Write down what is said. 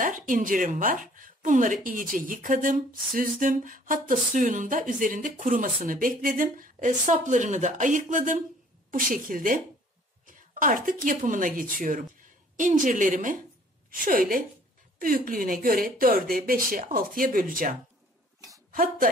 İncirim var. Bunları iyice yıkadım, süzdüm. Hatta suyunun da üzerinde kurumasını bekledim. Saplarını da ayıkladım. Bu şekilde artık yapımına geçiyorum. İncirlerimi şöyle büyüklüğüne göre 4'e, 5'e, 6'ya böleceğim. Hatta